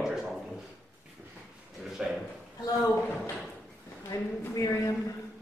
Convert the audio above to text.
Or something. I'm just saying. Hello, I'm Miriam.